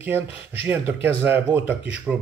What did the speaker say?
És innentől kezdve voltak kis problémák.